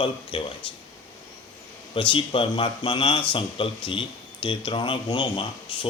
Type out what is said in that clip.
કલ્પ કહેવાય છે. પછી પરમાત્માના સંકલ્પથી તે ત્રણ ગુણોમાં.